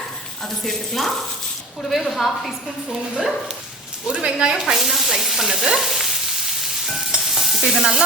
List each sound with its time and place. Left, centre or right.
0.6 s a woman's voice: centre
4.0 s speech: centre
4.6 s stir: centre